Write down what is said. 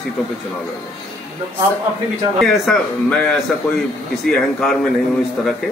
सीटों पे चुनाव लड़ रहा हूँ। मतलब आप अपने विचार मैं ऐसा कोई किसी अहंकार में नहीं हूँ इस तरह के।